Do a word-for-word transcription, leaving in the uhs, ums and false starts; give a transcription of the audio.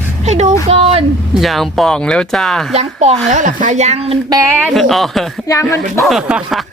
ให้ดูก่อน ยางป่องแล้วจ้า ยางป่องแล้วเหรอคะยางมันแบน อ๋อ ยางมันป่อง